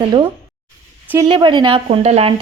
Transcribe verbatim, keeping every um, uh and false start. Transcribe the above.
అసలు చిల్లిబడిన కుండలాంటి.